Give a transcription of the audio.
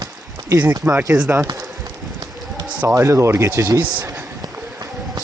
İznik merkezden sahile doğru geçeceğiz.